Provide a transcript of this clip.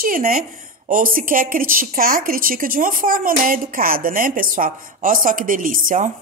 Né? Ou se quer criticar, critica de uma forma, né, educada, né, pessoal? Ó só que delícia, ó.